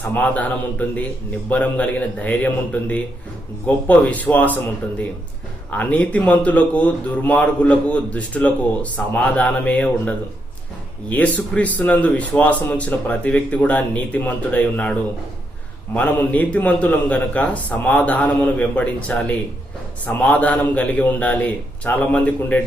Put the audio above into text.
సమాధానం ఉంటుంది, నిబ్బరం కలిగిన ధైర్యం ఉంటుంది, గొప్ప విశ్వాసం ఉంటుంది. అనీతిమంతులకు, దుర్మార్గులకు, దుష్టులకు సమాధానమే ఉండదు. యేసుక్రీస్తునందు విశ్వాసం ఉంచిన ప్రతి వ్యక్తి కూడా నీతిమంతుడై ఉన్నాడు. మనము నీతిమంతులం గనుక సమాధానమును వెంబడించాలి, సమాధానం కలిగి ఉండాలి. చాలా మందికి ఉండే.